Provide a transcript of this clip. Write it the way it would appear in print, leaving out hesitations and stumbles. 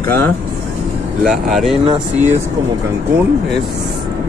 Acá la arena sí es como Cancún, es